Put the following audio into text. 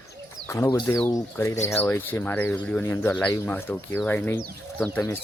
ઘણું બધું એવું કરી રહ્યા હોય છે. મારે વિડીયોની અંદર લાઈવમાં તો કહેવાય નહીં, તો તમે.